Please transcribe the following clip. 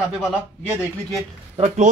वाला, ये देख लीजिए जरा क्लोज।